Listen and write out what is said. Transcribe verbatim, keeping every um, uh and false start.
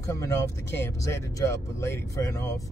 Coming off the campus, I had to drop a lady friend off.